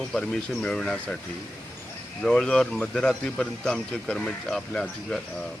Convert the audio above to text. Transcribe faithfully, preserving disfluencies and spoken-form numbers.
Permission मिळवण्यासाठी जवळजवळ मध्यरात्रीपर्यंत आमचे कर्मचारी, आपल्या अधिकार.